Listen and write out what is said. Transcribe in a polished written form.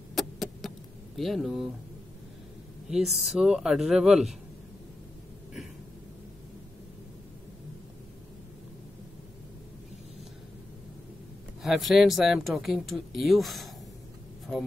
Piano. He is so adorable. Hi friends, I am talking to you from